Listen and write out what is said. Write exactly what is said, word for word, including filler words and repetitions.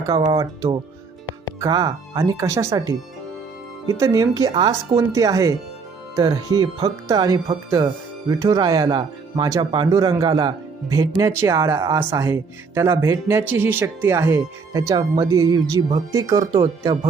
टाकावा वाटतो का आणि कशासाठी? इथं नेमकी आस कोणती आहे? तर ही फक्त आणि फक्त विठुरायाला, माझ्या पांडुरंगाला भेटण्याची आड आस आहे. त्याला भेटण्याची ही शक्ती आहे. त्याच्यामध्ये जी भक्ती करतो त्या.